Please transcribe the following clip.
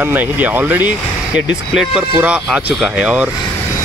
नहीं दिया। ऑलरेडी ये डिस्क प्लेट पर पूरा आ चुका है और।